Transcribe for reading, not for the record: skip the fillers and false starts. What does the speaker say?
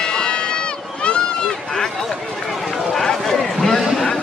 เห็น